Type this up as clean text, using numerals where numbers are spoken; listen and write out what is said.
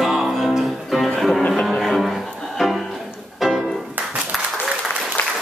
Harvard.